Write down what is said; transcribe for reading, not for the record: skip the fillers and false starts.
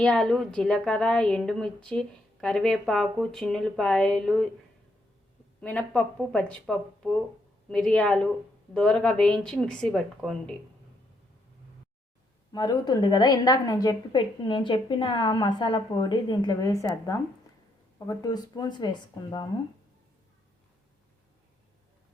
ధనియాలు, జీలకర్ర, ఎండుమిర్చి, కరివేపాకు, చిన్నులపాయలు, మినప్పప్పు, పచ్చిపప్పు, మిరియాలు దోరగా వేయించి మిక్సీ పట్టుకోండి. మరుగుతుంది కదా, ఇందాక నేను చెప్పిన మసాలా పొడి దీంట్లో వేసేద్దాం. ఒక 2 స్పూన్స్ వేసుకుందాము.